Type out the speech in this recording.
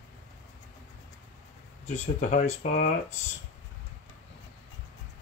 Just hit the high spots.